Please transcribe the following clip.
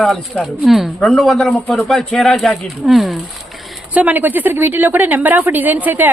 ఇస్తారు. 230 రూపాయలు చీరా జాకెట్. సో మనకి వచ్చేసరికి వీటిలో కూడా number of designs అయితే.